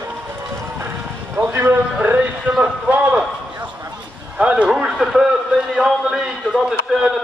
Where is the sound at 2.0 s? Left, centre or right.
Centre.